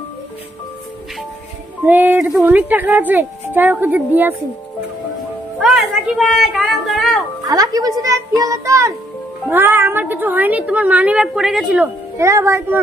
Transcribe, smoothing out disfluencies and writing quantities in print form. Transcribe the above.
এটা তো অনেক টাকা আছে, যাই ওকে যে দিয়ে আসি। ও জাকি ভাই, দাঁড়াও দাঁড়াও। আবার কি বলছিস রে? কি হলো তোর? ভাই আমার কিছু হয়নি, তোমার মানি ব্যাগ পড়ে গেছিল। এরা ভাই তোমার।